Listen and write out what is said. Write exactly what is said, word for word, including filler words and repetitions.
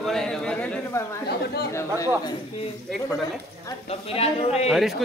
एक फोटो ले। हरीश।